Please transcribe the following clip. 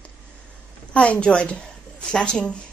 I enjoyed flatting.